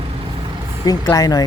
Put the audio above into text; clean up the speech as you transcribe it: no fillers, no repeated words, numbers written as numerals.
วิ่งไกลหน่อย